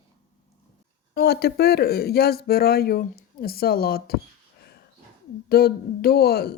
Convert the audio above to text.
Ну, а тепер я збираю салат. До